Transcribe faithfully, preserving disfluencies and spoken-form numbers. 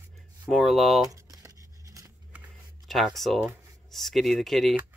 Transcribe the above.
Morelull, Toxel, Skitty the Kitty.